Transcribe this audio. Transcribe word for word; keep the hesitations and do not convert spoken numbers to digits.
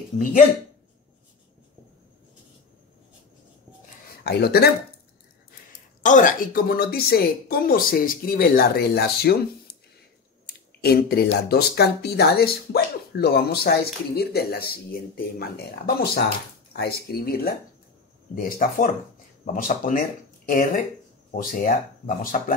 Miguel. Ahí lo tenemos. Ahora, y como nos dice cómo se escribe la relación entre las dos cantidades, bueno, lo vamos a escribir de la siguiente manera. Vamos a, a escribirla de esta forma. Vamos a poner R, o sea, vamos a plantear.